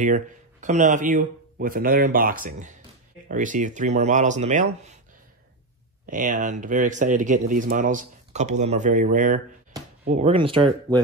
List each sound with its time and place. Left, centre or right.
0.0 s speech: right
6.0 s speech: right